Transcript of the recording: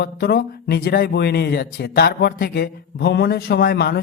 পত্র নিজেরাই বয়ে নিয়ে যাচ্ছে। তারপর থেকে ভ্রমণের সময় মানুষ।